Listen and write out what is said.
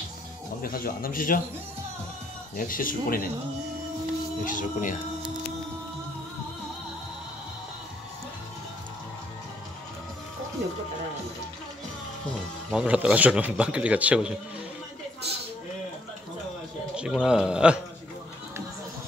완벽하죠? 안 넘치죠? 역시 술꾼이네. 역시 술꾼이야. 마누라 따라주는 막걸리가 최고죠. 찌구나.